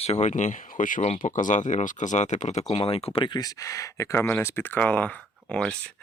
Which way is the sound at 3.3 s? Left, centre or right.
Left.